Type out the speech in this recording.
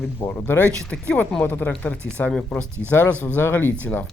Відбору. До речі, такі от мототракторці, самі прості. Зараз взагалі ціна.